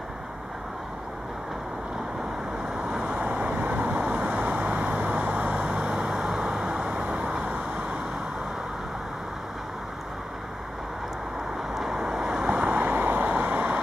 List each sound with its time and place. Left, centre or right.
3.1 s vehicle: right
11.7 s vehicle: centre; by 13.7 s right